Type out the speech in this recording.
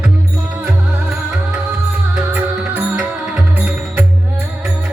(no speech)